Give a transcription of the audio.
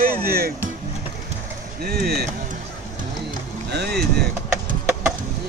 إيدك. إيه إيدك.